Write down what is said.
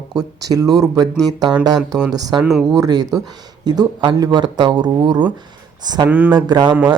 ಚಿಲ್ಲೂರು ಬದ್ನಿ ತಾಂಡ ಅಂತ ಒಂದು ಸಣ್ಣ ಊರು ಇದು. ಇದು ಅಲ್ಲಿ ಬರ್ತಾ ಅವ್ರ ಊರು, ಸಣ್ಣ ಗ್ರಾಮ.